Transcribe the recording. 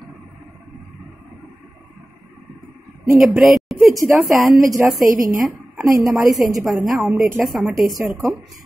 நீங்கள் பிரெட் வச்சு தான் சாண்ட்விச்லாம் செய்வீங்க, ஆனால் இந்த மாதிரி செஞ்சு பாருங்கள், ஆம்லேட்டில் செம்ம டேஸ்ட்டாக இருக்கும்.